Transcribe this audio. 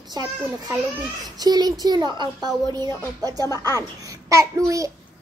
ชายปุณคารวินชื่อเล่นชื่อน้องอังเปาวันนี้น้องอังเปาจะมาอ่านตะลุย